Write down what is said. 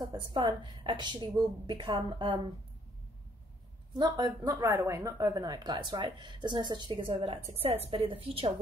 Off as fun actually will become, not right away, not overnight, guys, right? There's no such thing as overnight success, but in the future